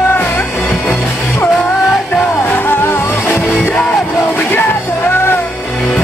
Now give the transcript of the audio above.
Right now. Yeah, come together.